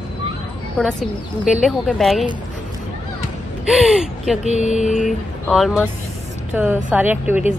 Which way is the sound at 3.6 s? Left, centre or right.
Centre.